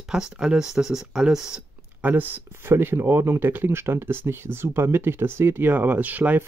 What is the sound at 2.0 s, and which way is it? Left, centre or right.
Speech, right.